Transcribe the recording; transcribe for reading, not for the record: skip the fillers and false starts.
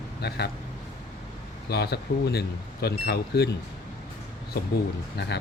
นะครับ รอสักครู่หนึ่งจนเขาขึ้น สมบูรณ์นะครับ